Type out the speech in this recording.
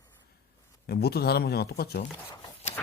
모터 다는 방향과 똑같죠.